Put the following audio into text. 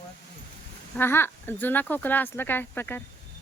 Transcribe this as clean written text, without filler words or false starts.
हा हा जुना खोकला असला काय प्रकार.